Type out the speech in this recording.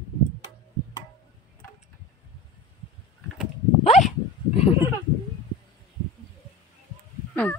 Ay!